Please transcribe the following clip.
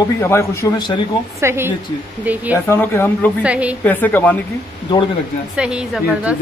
भी हमारी खुशियों में शरीक हो। सही। ये चीज देखिए, ऐसा ना हो कि हम लोग भी पैसे कमाने की दौड़ में लग जाएं। सही, जबरदस्त।